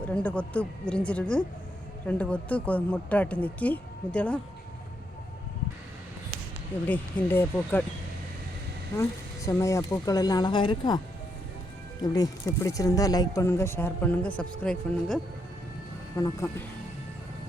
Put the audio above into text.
ரெண்டு கொத்து விரிஞ்சிருக்கு, ரெண்டு கொத்து மொட்டாட்டு நிற்கி. இதெல்லாம் எப்படி இன்றைய பூக்கள்? செம்மையா பூக்கள் எல்லாம் அழகாக இருக்கா? எப்படி இது பிடிச்சிருந்தா லைக் பண்ணுங்கள், ஷேர் பண்ணுங்கள், சப்ஸ்கிரைப் பண்ணுங்கள். வணக்கம்.